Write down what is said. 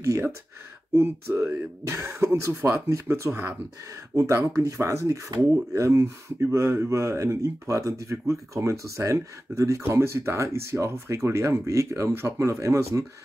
Begehrt und sofort nicht mehr zu haben. Und darum bin ich wahnsinnig froh, über einen Import an die Figur gekommen zu sein. Natürlich kaum ist sie da, ist sie auch auf regulärem Weg. Schaut mal auf Amazon.